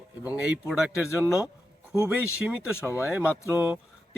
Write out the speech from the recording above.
এবং এই প্রোডাক্টের জন্য খুবই সীমিত সময়ে মাত্র।